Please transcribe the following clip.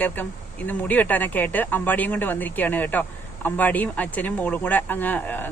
എല്ലാവർക്കും ഇന്ന് മുടി വെട്ടാനൊക്കെ ആയിട്ട് അമ്പാടിയും കൊണ്ട് വന്നിരിക്കുകയാണ് കേട്ടോ. അമ്പാടിയും അച്ഛനും മോളും കൂടെ അങ്ങ്